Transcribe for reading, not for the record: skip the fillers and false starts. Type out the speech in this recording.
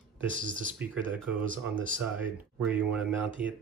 This is the speaker that goes on the side where you want to mount the